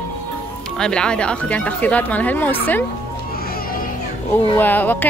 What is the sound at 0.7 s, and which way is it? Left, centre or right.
A woman's voice, centre.